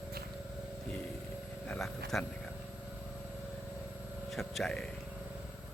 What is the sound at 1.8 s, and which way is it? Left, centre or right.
Speech, centre.